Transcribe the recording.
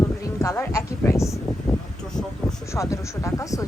Green colour, একই price. মাত্র 1700। 1700 টাকা। সো।